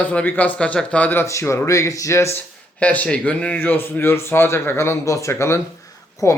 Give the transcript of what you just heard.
Sonra bir kaçak tadilat işi var. Oraya geçeceğiz. Her şey gönlünüzce olsun diyoruz. Sağlıcakla kalın, dostça kalın.